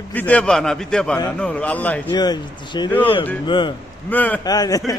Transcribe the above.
Bir de bana, bir de bana ne olur Allah için. Yok şey Ne oldu? Mö. Mö. Yani.